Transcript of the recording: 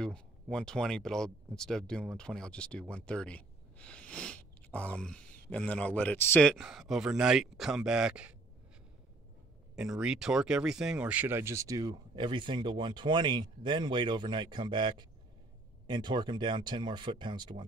120, but I'll, instead of doing 120, I'll just do 130. And then I'll let it sit overnight, come back and retorque everything. Or should I just do everything to 120, then wait overnight, come back and torque them down 10 more foot-pounds to